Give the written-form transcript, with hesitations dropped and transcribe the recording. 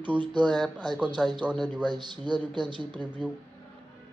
Choose the app icon size on your device. Here you can see preview.